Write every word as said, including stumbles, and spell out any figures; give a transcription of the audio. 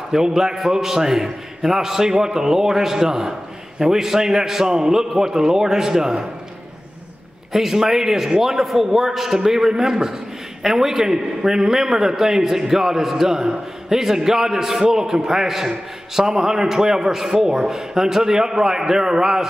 The old black folks sing, and I see what the Lord has done. And we sing that song, look what the Lord has done. He's made His wonderful works to be remembered. And we can remember the things that God has done. He's a God that's full of compassion. Psalm a hundred twelve, verse four, unto the upright there arises